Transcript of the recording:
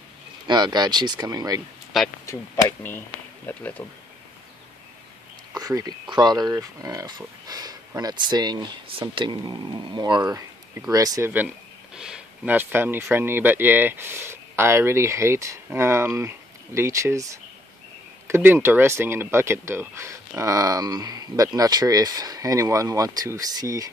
Oh god, she's coming right back to bite me. That little creepy crawler, for not saying something more aggressive and not family friendly. But yeah, I really hate leeches. Could be interesting in a bucket though, but not sure if anyone want to see.